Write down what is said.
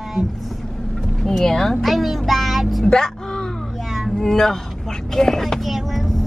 Yeah. I mean bad. Bad? Yeah. No, ¿por qué? Because Jalen.